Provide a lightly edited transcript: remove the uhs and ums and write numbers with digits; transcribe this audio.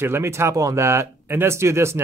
Here, let me tap on that and let's do this now.